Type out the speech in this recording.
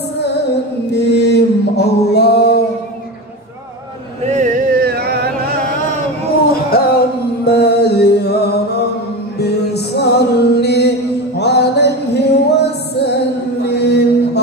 وسلم. Allah Muhammad ya Rabbi salli alaihi wasallim.